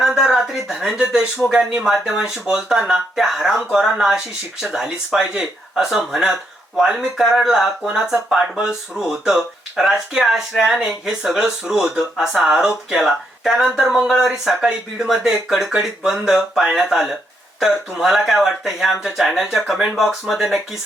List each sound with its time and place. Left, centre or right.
0.0 s speech: centre